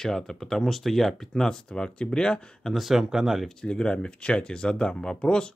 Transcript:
Чата, потому что я 15 октября на своем канале в Телеграме в чате задам вопрос.